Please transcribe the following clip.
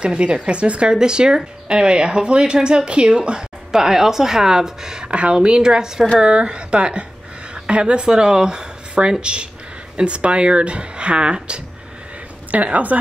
Going to be their Christmas card this year. Anyway, hopefully it turns out cute. But I also have a Halloween dress for her, but I have this little French inspired hat. And I also